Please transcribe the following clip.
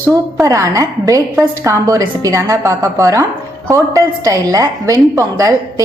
சூப்பரான breakfast combo recipe தாங்க பார்க்க போகிறோம். ஹோட்டல் ஸ்டைலில் வெண்பொங்கல்,